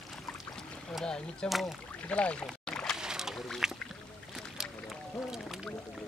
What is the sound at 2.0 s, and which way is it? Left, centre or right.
Speech, left.